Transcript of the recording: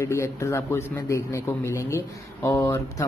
Actors आपको इसमें देखने को मिलेंगे। और।